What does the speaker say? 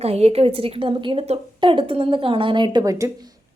കൈയൊക്കെ വെച്ചിരിക്കുന്നത് നമുക്കിങ്ങനെ തൊട്ടടുത്ത് നിന്ന് കാണാനായിട്ട് പറ്റും.